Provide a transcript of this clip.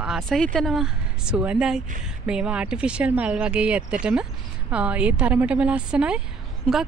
ආස හිතෙනවා. සුවඳයි. මේවා ආටිෆිෂල් මල් වගේ ඇත්තටම. ඒ තරමටම ලස්සනයි. හුඟක්.